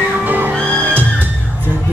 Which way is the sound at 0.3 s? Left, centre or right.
Right.